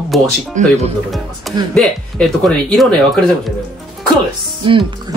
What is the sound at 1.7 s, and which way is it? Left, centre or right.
Speech, centre.